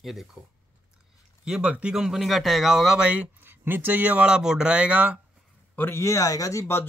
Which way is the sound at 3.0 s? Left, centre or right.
Centre.